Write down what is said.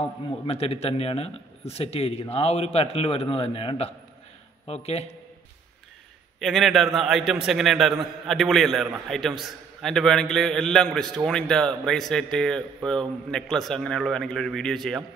മെത്തേഡിൽ തന്നെയാണ് സെറ്റ് ചെയ്തിരിക്കുന്നത്. ആ ഒരു പാറ്റേണിൽ വരുന്നത് തന്നെയാണ് കേട്ടോ. ഓക്കെ, എങ്ങനെയുണ്ടായിരുന്നു ഐറ്റംസ്? എങ്ങനെയുണ്ടായിരുന്നു? അടിപൊളിയല്ലായിരുന്നു ഐറ്റംസ്? അതിന്റെ വേണമെങ്കിൽ എല്ലാം കൂടി സ്റ്റോണിന്റെ ബ്രേസ്ലെറ്റ്, നെക്ലസ് അങ്ങനെയുള്ള വേണമെങ്കിൽ ഒരു വീഡിയോ ചെയ്യാം.